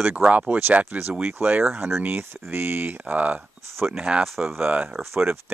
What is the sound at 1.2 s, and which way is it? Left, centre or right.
Speech, right.